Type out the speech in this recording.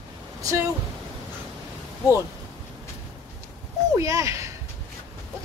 2, 1. Oh yeah.